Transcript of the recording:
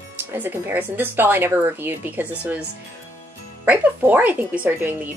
As a comparison, this doll I never reviewed because this was right before I think we started doing the